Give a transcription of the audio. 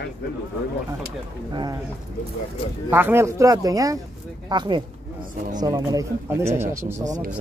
Ahmel qilib turadi deng, ha? Ahmel. Assalomu alaykum. Qanday, yaxshimisiz? Salomat.